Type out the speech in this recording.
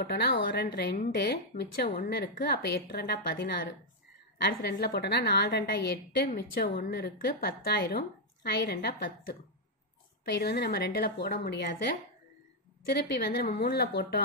போட்டோன்னா ஒரு ரெண்டு ரெண்டு, மிச்சம் ஒன்று இருக்குது. அப்போ எட்டு ரெண்டா 16. அடுத்து ரெண்டில் போட்டோன்னா நாலு ரெண்டா எட்டு, மிச்சம் ஒன்று இருக்குது, 10,000. ஐ ரெண்டா 10. இப்போ இது வந்து நம்ம ரெண்டில் போட முடியாது. திருப்பி வந்து நம்ம மூணில் போட்டோம்.